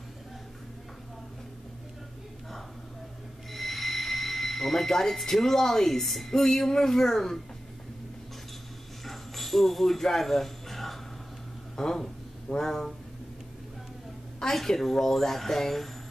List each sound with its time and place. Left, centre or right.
3.5 s speech: centre
9.0 s a sound: centre
11.7 s speech: centre
14.5 s speech: centre